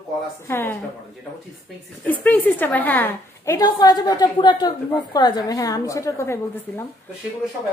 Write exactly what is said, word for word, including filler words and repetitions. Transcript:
Call আছে। হ্যাঁ। যেটা হচ্ছে spring system. Spring সিস্টেমে, হ্যাঁ, এটাও করা যাবে, ওটা পুরোটা মুভ করা যাবে। হ্যাঁ, আমি সেটার কথাই বলতেছিলাম। তো সেগুলো সব।